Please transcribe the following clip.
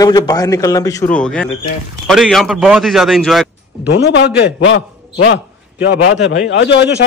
मुझे बाहर निकलना भी शुरू हो गया। लेते हैं। और यहाँ पर बहुत ही ज्यादा एंजॉय। दोनों भाग गए, वाह वाह क्या बात है भाई। आ जाओ आ जाओ।